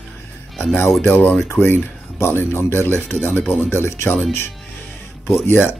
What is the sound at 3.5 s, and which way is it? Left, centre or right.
Speech, left.